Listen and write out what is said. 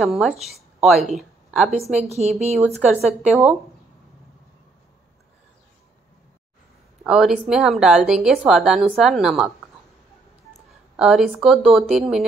चम्मच ऑयल। आप इसमें घी भी यूज़ कर सकते हो। और इसमें हम डाल देंगे स्वादानुसार नमक और इसको 2-3 मिनट।